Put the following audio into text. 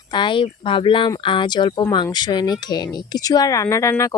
তাই ভাবলাম আজ অল্প মাংস এনে খেয়ে নিই। কিছু আর রান্না টান্না।